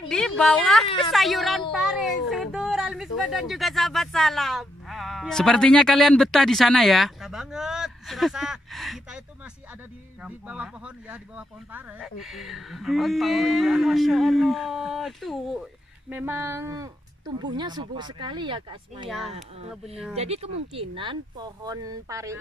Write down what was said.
Di bawah sayuran pare, Sudur, Almisbah dan juga sahabat Salam. Ya. Sepertinya kalian betah di sana ya. Betah banget. Serasa kita itu masih ada di bawah pohon ya, di bawah pohon pare. Oke, Masya Allah. Tuh memang tumbuhnya subur sekali ya Kak Asma ya. Iya, benar. Jadi kemungkinan pohon pare